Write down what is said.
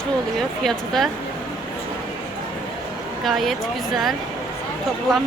Oluyor. Fiyatı da gayet güzel. Toplam